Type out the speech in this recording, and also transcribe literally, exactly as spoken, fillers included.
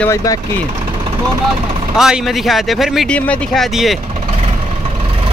भाई बैक की आई में दिखा दे, फिर मीडियम में दिखा दिए।